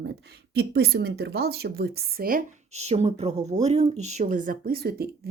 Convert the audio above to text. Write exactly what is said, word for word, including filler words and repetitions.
Підписуємо інтервал, щоб ви все, що ми проговорюємо і що ви записуєте,